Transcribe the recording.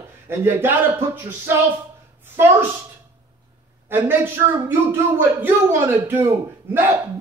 And you got to put yourself first and make sure you do what you want to do, not